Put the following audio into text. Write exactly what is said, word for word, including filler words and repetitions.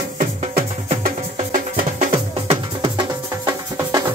(no speech)